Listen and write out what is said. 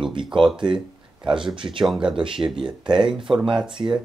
Lubi koty, każdy przyciąga do siebie te informacje.